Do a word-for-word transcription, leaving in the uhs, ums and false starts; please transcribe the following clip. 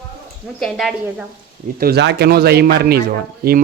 હું ક્યાંય દાડીએ જાઉં. એ તો જા કે ન જાય એ મારે નહીં જોવાનું. એ.